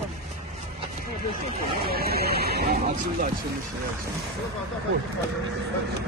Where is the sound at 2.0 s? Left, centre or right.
Right.